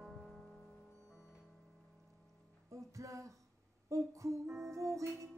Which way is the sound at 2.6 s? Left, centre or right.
Right.